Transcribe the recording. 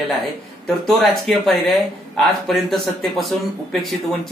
आहे. तर तो राजकीय पर्याय आजपर्यंत सत्तेपासून उपेक्षित, वंचित.